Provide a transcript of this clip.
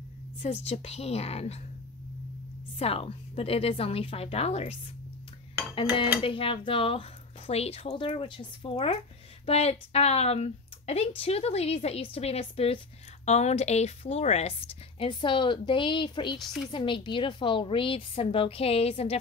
It says Japan. So, but it is only $5. And then they have the plate holder, which is $4. But I think two of the ladies that used to be in this booth owned a florist. And so they, for each season, make beautiful wreaths and bouquets and different.